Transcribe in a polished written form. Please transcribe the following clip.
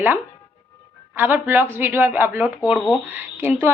এলাম। আবার blogs video upload করব, কিন্তু।